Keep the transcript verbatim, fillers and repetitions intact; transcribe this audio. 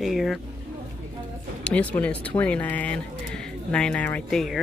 There. This one is twenty-nine ninety-nine right there.